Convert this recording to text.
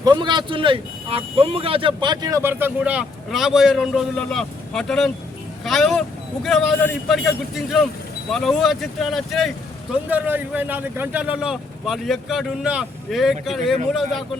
కొమ్ము కాస్తున్నాయి. ఆ కొమ్ము కాసే పార్టీల భర్తం కూడా రాబోయే 2 రోజులలో పట్టడం ఖాయం. ఉగ్రవాదులను ఇప్పటికే గుర్తించడం, వాళ్ళ ఊహ చిత్రాలు వచ్చినాయి. తొందరలో 24 గంటలలో వాళ్ళు ఎక్కడున్నా, ఎక్కడ ఏ మూల దాకున్నా.